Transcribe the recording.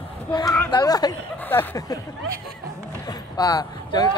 ទៅហើយទៅបាទចឹង។